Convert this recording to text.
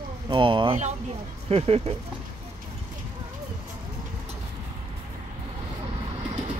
อ๋อ ได้รอบเดียว